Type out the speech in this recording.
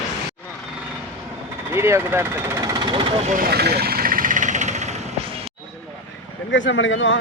வீடியோக்கு தான் எடுத்துருக்கேன். எங்க மணிக்கு வந்து.